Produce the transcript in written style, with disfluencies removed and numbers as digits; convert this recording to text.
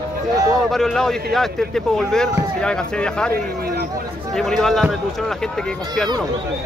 He jugado por varios lados y dije ya este es el tiempo de volver, porque ya me cansé de viajar y es bonito dar la retribución a la gente que confía en uno.